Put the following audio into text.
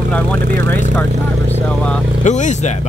I wanted to be a race car driver. So who is that, by